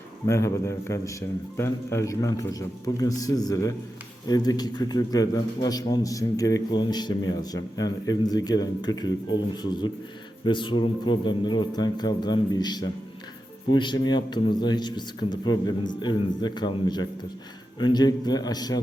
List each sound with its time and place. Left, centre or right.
0.3 s a man's voice: centre